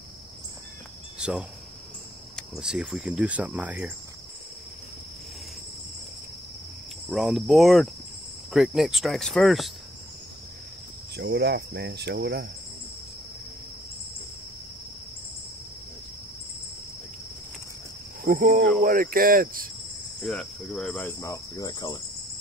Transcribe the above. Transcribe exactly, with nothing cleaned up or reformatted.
So let's see if we can do something out here. We're on the board. Crick Nick strikes first. Show it off, man. Show it off. Whoa, what a catch. Look at that. Look at right by his mouth. Look at that color.